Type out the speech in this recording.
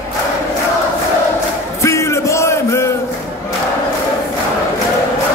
Viele Bäume.